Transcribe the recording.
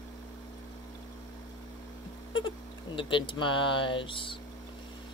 Look into my eyes.